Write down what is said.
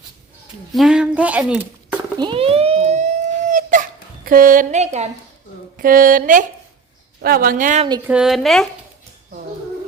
งามแท้อันนี้ อีตะ เขินเด้กัน เขินเด้ ว่าว่างามนี่เขินเด้